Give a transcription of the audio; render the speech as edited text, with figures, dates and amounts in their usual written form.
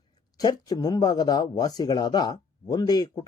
Church ಮುಂಭಾಗದ ವಾಸಿಗಳಾದ ಒಂದೇ.